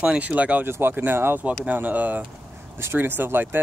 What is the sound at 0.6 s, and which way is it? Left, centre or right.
Speech, right.